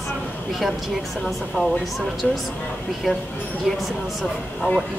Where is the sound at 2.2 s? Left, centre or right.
Centre.